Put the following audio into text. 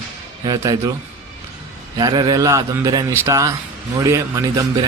ಹೇಳ್ತಾಯಿದ್ರು. ಯಾರ್ಯಾರೆಲ್ಲ ದಮ್ ಬಿರಿಯಾನಿ ಇಷ್ಟ ನೋಡಿ, ಮನಿ ದಮ್ ಬಿರಿಯಾನಿ.